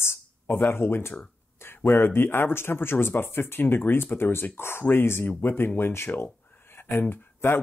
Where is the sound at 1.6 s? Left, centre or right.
Left.